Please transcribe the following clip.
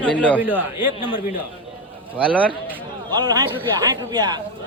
ભીંડો. એક નંબર ભીંડો. વાલોર. વાલોર 60 રૂપિયા, 60 રૂપિયા.